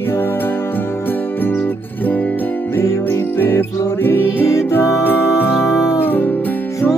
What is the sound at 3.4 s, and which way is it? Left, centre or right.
Music, left.